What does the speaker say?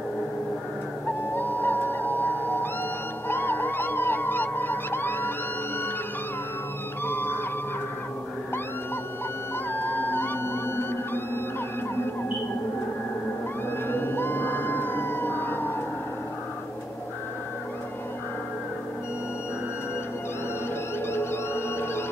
(no speech)